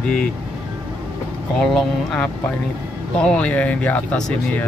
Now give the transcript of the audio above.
Di kolong apa ini, tol ya yang di atas ini ya.